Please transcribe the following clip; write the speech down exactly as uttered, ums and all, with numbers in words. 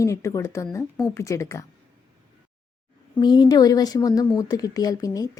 ഇട്ട് കൊടുത്തൊന്ന് മൂപ്പിച്ചെടുക്കാം. മീനിന്റെ ഒരു വശം ഒന്ന് മൂത്ത് കിട്ടിയാൽ പിന്നെ.